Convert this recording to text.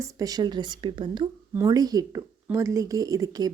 Special recipe ಬಂದು ಮೊಳಿ ಹಿಟ್ಟು. ಮೊದಲಿಗೆ ಇದಕ್ಕೆ.